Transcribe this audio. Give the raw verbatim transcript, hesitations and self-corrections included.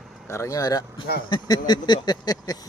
കറങ്ങി വരാം.